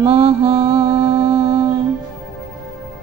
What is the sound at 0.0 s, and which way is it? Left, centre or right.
Mantra, centre.